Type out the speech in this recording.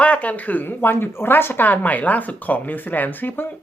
ว่ากันถึงวันหยุดราชการใหม่ล่าสุดของนิวซีแลนด์ที่เพิ่ง